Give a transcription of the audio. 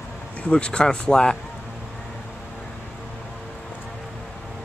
He looks kind of flat.